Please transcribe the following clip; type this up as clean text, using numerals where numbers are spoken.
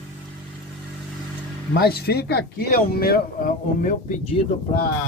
Mas fica aqui o meu pedido para